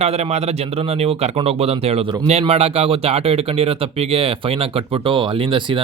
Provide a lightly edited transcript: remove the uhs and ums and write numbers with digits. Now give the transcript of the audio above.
ಆದ್ರೆ ಮಾತ್ರ ಜನರನ್ನ ನೀವು ಕರ್ಕೊಂಡು ಹೋಗ್ಬೋದು ಅಂತ ಹೇಳಿದ್ರು. ಇನ್ನೇನ್ ಮಾಡಕ್ಕಾಗುತ್ತೆ, ಆಟೋ ಹಿಡ್ಕೊಂಡಿರೋ ತಪ್ಪಿಗೆ ಫೈನ್ ಆಗಿ ಕಟ್ಬಿಟ್ಟು ಅಲ್ಲಿಂದ ಸೀದಾ.